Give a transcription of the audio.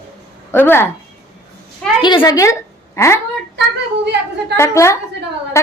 ওই বা কি রে সাকিল? হ্যাঁ, টাকলা।